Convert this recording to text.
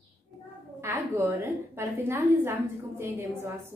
Agora, para finalizarmos e compreendermos o assunto,